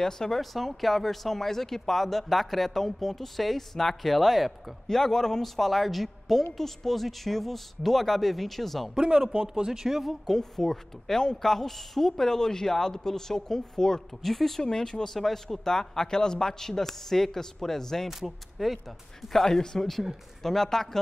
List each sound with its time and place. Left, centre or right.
0.0 s a woman's voice: centre
0.4 s speech: centre
4.8 s a woman's voice: centre
5.4 s speech: centre
9.4 s speech: right
9.8 s speech: centre
10.3 s a woman's voice: centre
14.2 s speech: centre
14.6 s a woman's voice: centre
18.0 s speech: centre
19.4 s a woman's voice: centre